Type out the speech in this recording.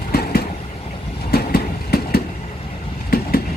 (no speech)